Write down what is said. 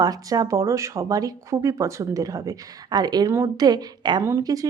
বাচ্চা বড় সবারই খুবই পছন্দের হবে। আর এর মধ্যে এমন কিছু।